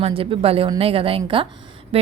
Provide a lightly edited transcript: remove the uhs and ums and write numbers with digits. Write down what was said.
అని చెప్పి భలే ఉన్నాయి కదా. ఇంకా.